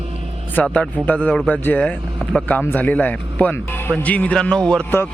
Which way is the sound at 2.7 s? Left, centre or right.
Centre.